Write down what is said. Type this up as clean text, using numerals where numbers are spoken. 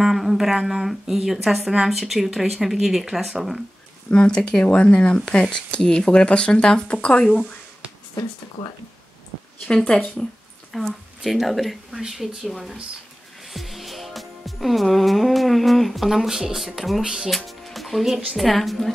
Mam ubraną i zastanawiam się, czy jutro iść na wigilię klasową. Mam takie ładne lampeczki. W ogóle posprzątałam w pokoju. Jest teraz tak ładnie. Świątecznie. O, dzień dobry. Oświeciło nas. Ona musi iść jutro, musi. Koniecznie. Tak.